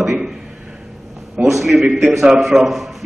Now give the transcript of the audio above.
Mostly victims are from